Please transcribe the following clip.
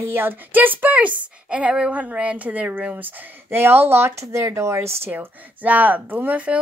He yelled, "Disperse!" And everyone ran to their rooms. They all locked their doors too. Zoboomafoo